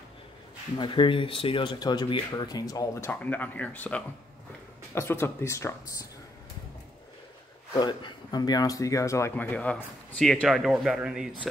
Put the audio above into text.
In my previous videos, I told you we get hurricanes all the time down here, so that's what's up these struts. But I'm gonna be honest with you guys, I like my CHI door better than these.